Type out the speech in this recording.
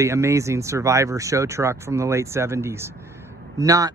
Amazing Survivor show truck from the late 70s. Not